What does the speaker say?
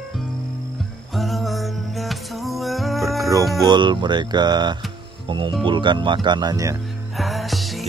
Bergerombol mereka mengumpulkan makanannya.